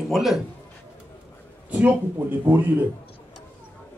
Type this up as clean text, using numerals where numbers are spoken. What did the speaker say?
Ìmọ́lẹ̀ tí òkùnkùn lè borí rẹ̀.